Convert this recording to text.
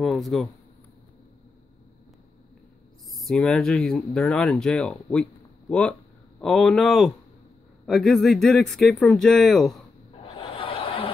Come on, let's go. See, manager, they're not in jail. Wait, what? Oh no! I guess they did escape from jail.